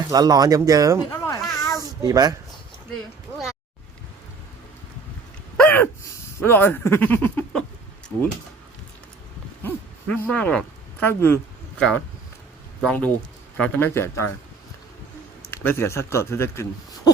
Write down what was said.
ร้อนๆเยิ้ม อร่อย ๆดีไหม ดี อร่อย อุ้ย นิ่มมากเลยใช่ดีแจ๋ว ลองดูเราจะไม่เสียใจ ไม่เสียชาติเกิดที่ได้กิน